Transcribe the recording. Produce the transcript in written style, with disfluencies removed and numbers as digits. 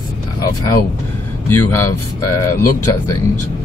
of how you have looked at things.